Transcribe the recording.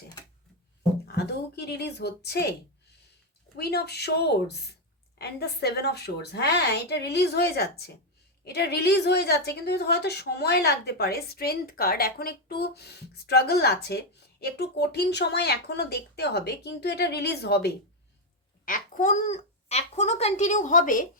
আদৌ কি রিলিজ হচ্ছে? Queen of Swords and the Seven of Swords. হ্যাঁ, এটা রিলিজ হয়ে যাচ্ছে, এটা রিলিজ হয়ে যাচ্ছে, কিন্তু হয়তো সময় লাগতে পারে। স্ট্রেংথ কার্ড, এখন একটু স্ট্রাগল আছে, একটু কঠিন সময় এখনও দেখতে হবে, কিন্তু এটা রিলিজ হবে। এখনও কন্টিনিউ হবে।